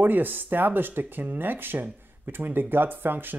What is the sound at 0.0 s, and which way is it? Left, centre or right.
Speech, right.